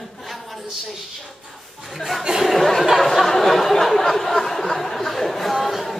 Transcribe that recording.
I wanted to say, shut the fuck up.